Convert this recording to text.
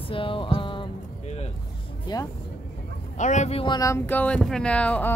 So, yeah. Alright, everyone, I'm going for now.